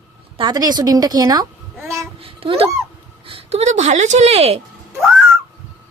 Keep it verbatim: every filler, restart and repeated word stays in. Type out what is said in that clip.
তাড়াতাড়ি এসো, ডিমটা খেয়ে নাও। তুমি তো তুমি তো ভালো ছেলে।